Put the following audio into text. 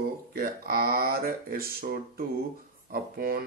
કે RSO2 upon.